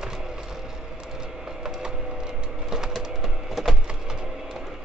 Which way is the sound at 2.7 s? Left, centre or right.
Centre.